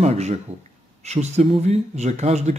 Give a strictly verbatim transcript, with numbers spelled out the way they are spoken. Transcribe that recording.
Ma grzechu. Szósty mówi, że każdy,